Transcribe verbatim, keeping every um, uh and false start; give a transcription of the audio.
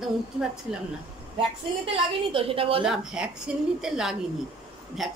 উঠতে পারছিলাম না। ভ্যাকসিন নিতে লাগেনি তো সেটা বলো? না, ভ্যাকসিন নিতে লাগেনি।